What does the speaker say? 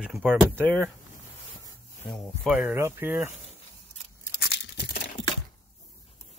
Compartment there. And we'll fire it up here.